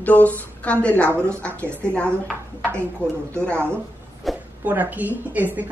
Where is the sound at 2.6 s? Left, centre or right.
Right.